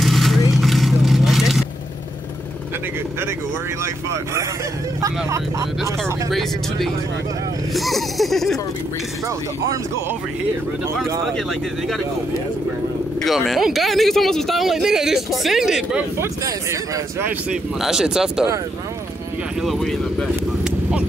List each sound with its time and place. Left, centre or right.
0.0 s vehicle: centre
3.8 s speech: right
7.7 s speech: centre
13.5 s speech: centre
17.7 s speech: centre
19.6 s speech: centre